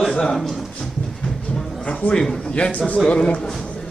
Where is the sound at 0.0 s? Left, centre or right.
Centre.